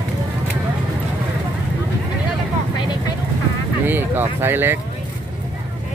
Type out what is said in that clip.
อันนี้เราจะกรอกไซส์เล็กให้ลูกค้าค่ะ นี่กรอบไซส์เล็ก